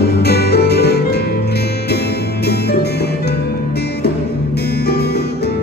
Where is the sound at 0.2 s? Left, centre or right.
Left.